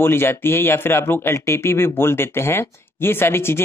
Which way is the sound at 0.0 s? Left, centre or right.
Left.